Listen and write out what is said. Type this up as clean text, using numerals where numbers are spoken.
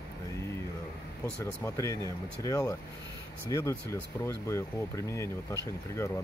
И после рассмотрения материала следователя с просьбой о применении в отношении Пригарова